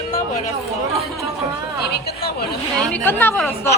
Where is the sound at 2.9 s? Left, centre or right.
Centre.